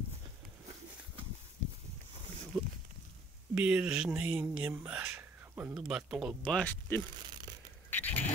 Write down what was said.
Бережный диэн баар. Маннык баартан холбоостум.